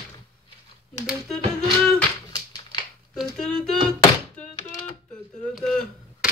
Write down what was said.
Da, da, da, da. Da, da, da, da, da, da, da, da, da.